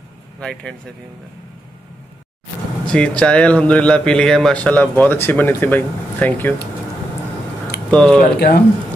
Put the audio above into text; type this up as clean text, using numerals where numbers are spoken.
Right hand से पीऊँगा। जी चाय अल्हम्दुलिल्लाह पी ली है, माशाल्लाह बहुत अच्छी बनी थी भाई, thank you. तो welcome.